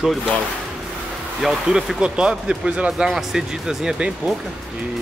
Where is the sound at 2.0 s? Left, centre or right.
Centre.